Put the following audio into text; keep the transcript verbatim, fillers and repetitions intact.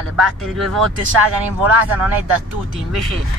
Battere due volte Sagan in volata non è da tutti, invece.